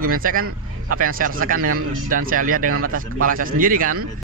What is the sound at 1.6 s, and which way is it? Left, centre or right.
Speech, right.